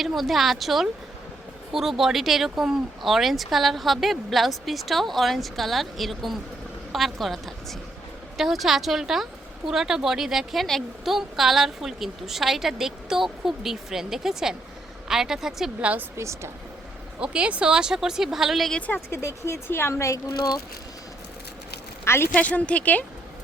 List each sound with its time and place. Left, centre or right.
0.0 s speech: centre
15.8 s a woman's voice: right
16.1 s speech: right
17.2 s speech: centre
19.1 s speech: left
22.0 s speech: left
22.4 s speech: left